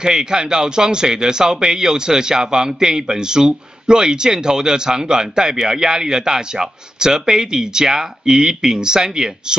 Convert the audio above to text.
可以看到装水的烧杯右侧下方垫一本书。若以箭头的长短代表压力的大小，则杯底甲、乙、丙三点。